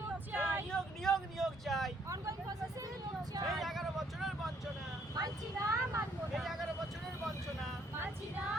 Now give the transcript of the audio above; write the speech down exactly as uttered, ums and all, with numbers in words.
চাই। নিয়োগ, নিয়োগ, নিয়োগ চাই। অনগোয়িং প্রসেসে নিয়োগ চাই। এই এগারো বছরের বঞ্চনা মানছি না, মানবো না। এই এগারো বছরের বঞ্চনা মানছি না।